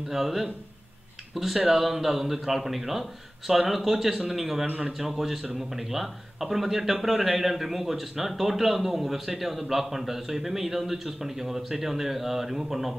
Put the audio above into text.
அதாவது புதுசாக ஏதாவது வந்து அது வந்து க்ரால் பண்ணிக்கணும். ஸோ அதனால கோச்சஸ் வந்து நீங்கள் வேணும்னு நினச்சினா கோச்சஸ் ரிமூவ் பண்ணிக்கலாம். அப்புறம் பார்த்தீங்கன்னா temporary height and remove கோச்சஸ்னா டோட்டலாக வந்து உங்கள் வெப்சைட்டே வந்து பிளாக் பண்ணுறது. ஸோ எப்பயுமே இதை வந்து சூஸ் பண்ணிக்கோங்க, வெப்சைட்டே வந்து ரிமூவ் பண்ணணும்.